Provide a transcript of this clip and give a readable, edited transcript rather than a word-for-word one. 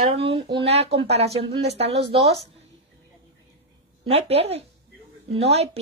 Una comparación donde están los dos. No hay pierde. No hay pierde.